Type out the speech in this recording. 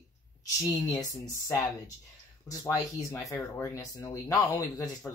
genius and savage, which is why he's my favorite organist in the league. Not only because he's for